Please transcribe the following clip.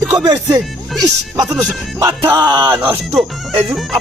কবে আসছে? ইস, মাথা নষ্ট, মাথা নষ্ট। এই যে।